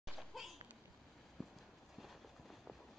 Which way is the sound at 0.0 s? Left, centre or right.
Centre.